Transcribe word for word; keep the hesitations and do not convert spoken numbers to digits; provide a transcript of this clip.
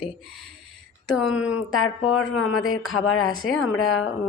তো তারপর আমাদের খাবার আসে, আমরা।